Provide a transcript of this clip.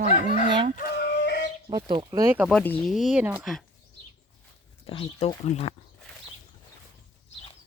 น้องมีแฮง บ่ตกเลยก็บ่ดีเนาะค่ะ ก็ให้ตกนั่นละ